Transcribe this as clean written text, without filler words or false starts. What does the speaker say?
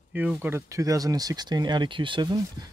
Here we've got a 2016 Audi Q7.